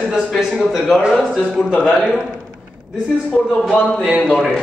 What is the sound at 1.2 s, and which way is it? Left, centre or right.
Speech, right.